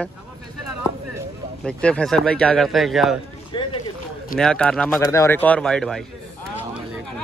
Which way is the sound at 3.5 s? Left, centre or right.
Centre.